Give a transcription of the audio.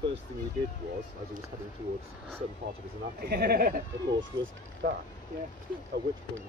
First thing he did was, as he was heading towards some part of his anatomy, of course, was that. Yeah. At which point